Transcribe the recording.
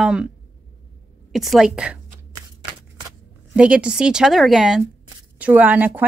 It's like they get to see each other again through an